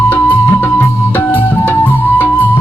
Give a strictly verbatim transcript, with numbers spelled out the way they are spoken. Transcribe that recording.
(no speech)